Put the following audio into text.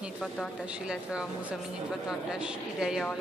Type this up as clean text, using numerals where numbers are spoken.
Nyitvatartás, illetve a múzeumi nyitvatartás ideje alatt.